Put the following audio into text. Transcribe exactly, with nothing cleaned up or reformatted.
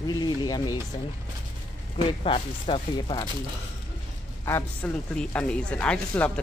Really, really amazing. Great party stuff for your party. Absolutely amazing. I just love the